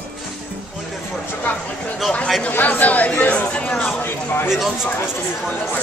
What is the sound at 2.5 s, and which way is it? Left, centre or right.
Chatter, left.